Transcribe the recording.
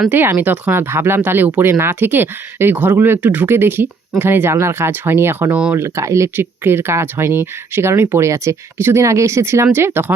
আমি তৎক্ষণাৎ ভাবলাম তাহলে উপরে না থেকে এই ঘরগুলো একটু ঢুকে দেখি। এখানে জানলার কাজ হয়নি এখনও, ইলেকট্রিকের কাজ হয়নি, সে কারণেই পড়ে আছে। কিছুদিন আগে এসেছিলাম যে তখন।